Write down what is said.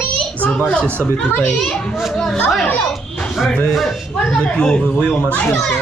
Zobaczcie sobie tutaj. Wypiłowywują maszynkę.